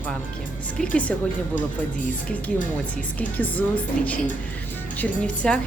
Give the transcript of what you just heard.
Ванки. Скільки сьогодні було подій, скільки емоцій, скільки зустрічей. В Чернівцях.